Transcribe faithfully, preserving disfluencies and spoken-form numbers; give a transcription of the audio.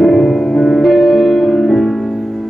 (no speech)